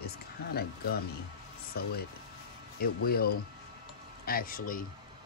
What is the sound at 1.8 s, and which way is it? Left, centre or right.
Speech, left.